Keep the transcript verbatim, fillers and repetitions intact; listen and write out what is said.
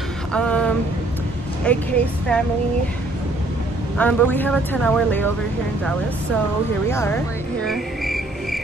Um, A K's family. Um, but we have a ten hour layover here in Dallas, so here we are. Right here.